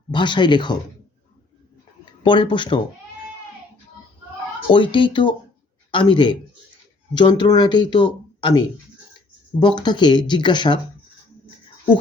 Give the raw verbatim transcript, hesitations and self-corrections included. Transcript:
ভাষায় লেখো। পরের প্রশ্ন, ওইটাই তো আমি রে, যন্ত্রণাটাই তো আমি। বক্তাকে জিজ্ঞাসা।